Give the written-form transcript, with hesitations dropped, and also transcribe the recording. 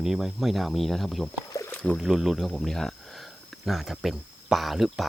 นี้ไหมไม่น่ามีนะท่านผู้ชม หลุดหลุดหลุดครับผมนี่ฮะ น่าจะเป็นปลาหรือเปล่า